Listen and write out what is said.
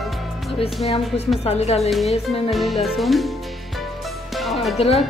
अब इसमें हम कुछ मसाले डालेंगे। इसमें मैंने लहसुन और अदरक।